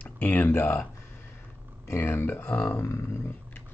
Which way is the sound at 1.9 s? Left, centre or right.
Left.